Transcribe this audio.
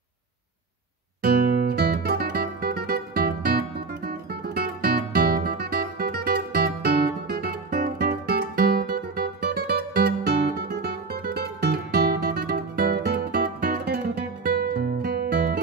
(no speech)